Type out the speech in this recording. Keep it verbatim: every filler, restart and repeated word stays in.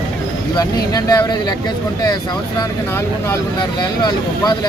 ఇవన్నీ in and average లెక్కేసుకుంటే సంవత్సరానికి నాలుగు నాలుగున్నర నెలలు వాళ్ళకి ఉపాధి.